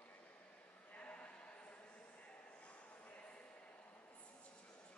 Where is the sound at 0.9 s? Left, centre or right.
Left.